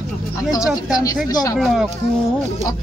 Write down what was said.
Więc od tamtego bloku.